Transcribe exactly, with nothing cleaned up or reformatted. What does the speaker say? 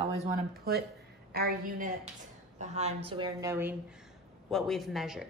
Always wanna put our unit behind so we are knowing what we've measured.